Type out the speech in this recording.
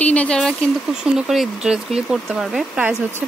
টিনেজাররা কিন্তু খুব সুন্দর করে এই ড্রেসগুলি পরতে পারবে। প্রাইস হচ্ছে